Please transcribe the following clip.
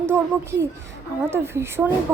ধরবো কি, আমার তো ভীষণই।